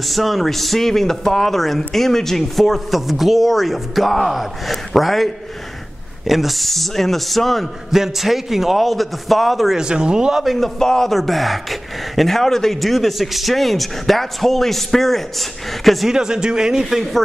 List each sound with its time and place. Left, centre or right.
0.0 s speech: centre
9.8 s a man's voice: centre
10.4 s speech: centre
16.1 s a man's voice: centre